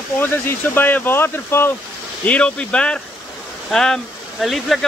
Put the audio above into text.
Ons is hier so by 'n waterval hier op die berg. 'n Lieflike.